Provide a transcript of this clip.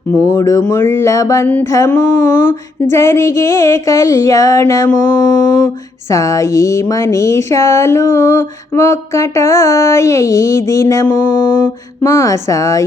మూడు ముళ్ళ బంధము జరిగే కళ్యాణము, సాయి మనీషాలు ఒక్కటాయ ఈ దినము. మా సాయి.